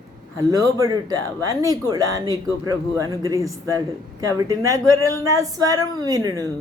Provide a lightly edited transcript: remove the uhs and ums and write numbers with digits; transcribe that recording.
లోబడుట, అవన్నీ కూడా నీకు ప్రభు అనుగ్రహిస్తాడు. కాబట్టి నా గొర్రెలు నా స్వరం వినును.